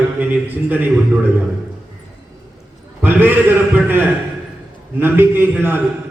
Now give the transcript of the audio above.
எனில் சிந்தனை ஒன்றுடையாய். பல்வேறு தரப்பட்ட நம்பிக்கைகளால்.